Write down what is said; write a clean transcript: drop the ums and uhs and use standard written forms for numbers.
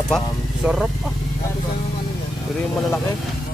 Pa? Sarap ah. Pero yung malalaki.